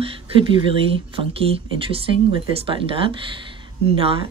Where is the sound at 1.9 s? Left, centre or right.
Centre.